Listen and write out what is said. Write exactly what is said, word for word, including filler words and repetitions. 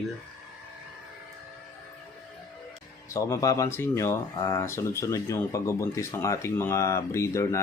So kung mapapansin nyo, uh, sunod-sunod yung pagbubuntis ng ating mga breeder na.